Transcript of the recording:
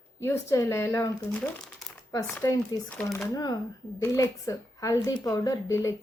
Use చేయాలి ఎలా ఉంటుందో first time తీసుకోండాను. Deluxe haldi powder deluxe.